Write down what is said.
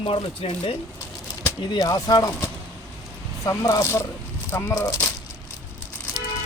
Model వచ్చినాయండి. ఇది ఆషాఢం summer offer, summer.